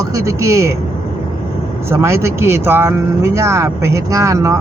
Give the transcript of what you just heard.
คือแต่กี้ สมัยแต่กี้ตอนวิญญาไปเฮ็ดงานเนาะ